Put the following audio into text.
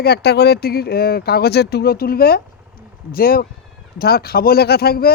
একটা করে টিকিট কাগজের টুকরো তুলবে, যে যা খাবো লেখা থাকবে।